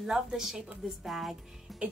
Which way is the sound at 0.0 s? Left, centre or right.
Centre.